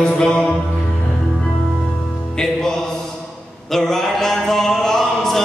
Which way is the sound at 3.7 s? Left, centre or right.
Centre.